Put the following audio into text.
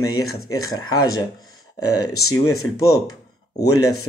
ياخذ آخر حاجة، سواء في البوب ولا في.